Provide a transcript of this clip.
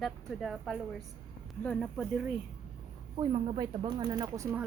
That to the followers. Wala na pa diri. Uy, mga bay, tabangan na nako si Mahal.